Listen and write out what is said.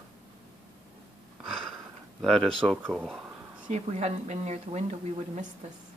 That is so cool. See, if we hadn't been near the window, we would have missed this.